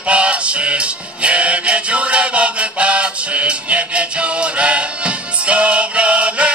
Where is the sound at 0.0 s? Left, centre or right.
Right.